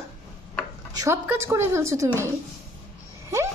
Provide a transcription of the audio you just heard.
সব কাজ করে ফেলছো তুমি। হ্যাঁ।